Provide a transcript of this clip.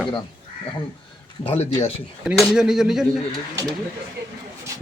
গ্রাম এখন ঢালে দিয়ে আসি। নিজে নিজে নিজে নিজে নিজে।